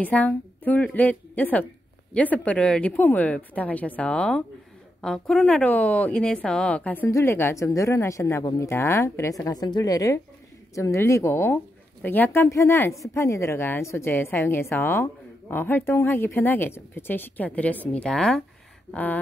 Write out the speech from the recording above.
이상 둘, 넷, 여섯, 여섯 벌을 리폼을 부탁하셔서 코로나로 인해서 가슴 둘레가 좀 늘어나셨나 봅니다. 그래서 가슴 둘레를 좀 늘리고 또 약간 편한 스판이 들어간 소재 사용해서 활동하기 편하게 좀 교체시켜 드렸습니다.